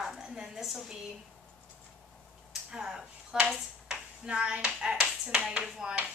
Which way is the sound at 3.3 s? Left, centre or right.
Centre.